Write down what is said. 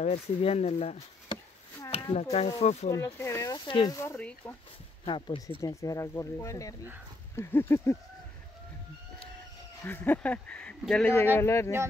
A ver si viene la caja de fósforo. Por lo que veo será algo rico. Ah, pues sí, tiene que ser algo rico. Huele rico. Ya le llegó el horno.